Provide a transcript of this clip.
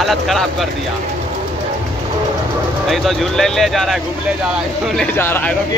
हालत खराब कर दिया। नहीं तो झूलने ले जा रहा है, घूमने जा रहा है, घूमने जा रहा है। रोकिए।